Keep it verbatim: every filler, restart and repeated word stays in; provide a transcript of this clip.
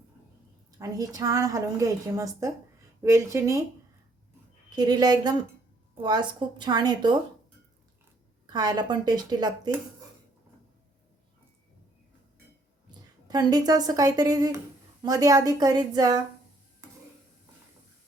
आणि ही छान हलवून घ्यायची मस्त. वेलचिनी खिरीला एकदम वास खूप छान येतो, खायला पण टेस्टी लागते. थंडीचं असं काहीतरी मध्ये आधी करीत जा.